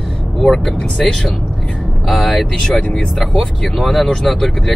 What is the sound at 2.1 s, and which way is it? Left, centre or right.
Speech, centre.